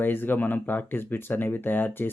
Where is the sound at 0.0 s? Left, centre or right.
Left.